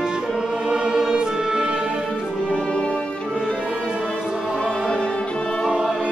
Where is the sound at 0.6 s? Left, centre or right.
Right.